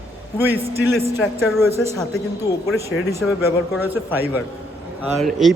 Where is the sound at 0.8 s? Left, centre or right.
Centre.